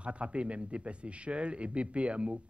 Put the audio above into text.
Rattrapé et même dépassé Shell, et BP Amoco.